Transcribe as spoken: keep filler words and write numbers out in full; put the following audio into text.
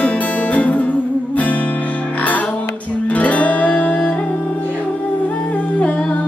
I want to love.